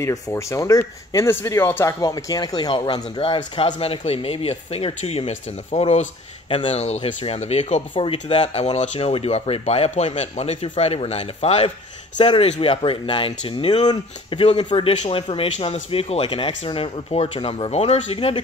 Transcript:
Liter four-cylinder. In this video, I'll talk about mechanically how it runs and drives, cosmetically maybe a thing or two you missed in the photos, and then a little history on the vehicle. Before we get to that, I want to let you know we do operate by appointment. Monday through Friday, we're 9 to 5. Saturdays, we operate 9 to noon. If you're looking for additional information on this vehicle, like an accident report or number of owners, you can head to